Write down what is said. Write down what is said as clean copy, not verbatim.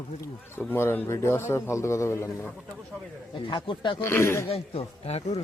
চুপ মারেন, ভিডিও আছে, ফালতু কথা বললেন না। ঠাকুর ঠাকুর এই জায়গায় তো। ঠাকুর।